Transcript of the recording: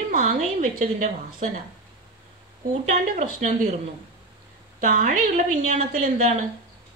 മാങ്ങയും വെച്ചതിന്റെ വാസന. കൂട്ടാന്റെ പ്രശ്നം തീർന്നു. താഴെയുള്ള പിഞ്ഞാണത്തിൽ എന്താണ്?